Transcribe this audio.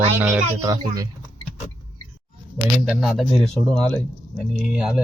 नगरचे ट्रॅफिक आहे. बहिणीने त्यांना आता घरी सोडून आलोय आणि आलोय.